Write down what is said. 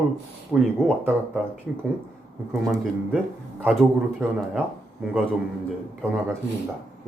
뿐이고 왔다 갔다 핑퐁 그것만 되는데 가족으로 태어나야 뭔가 좀 이제 변화가 생긴다.